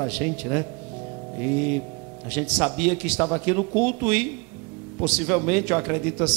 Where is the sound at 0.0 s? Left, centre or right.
Right.